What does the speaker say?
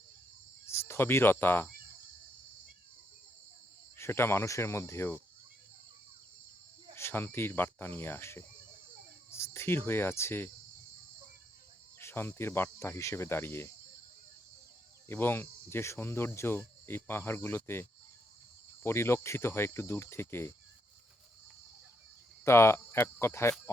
স্থবিরতা, সেটা মানুষের মধ্যেও শান্তির বার্তা নিয়ে আসে। স্থির হয়ে আছে শান্তির বার্তা হিসেবে দাঁড়িয়ে। এবং যে সৌন্দর্য এই পাহাড়গুলোতে পরিলক্ষিত হয় একটু দূর থেকে, তা এক কথায়।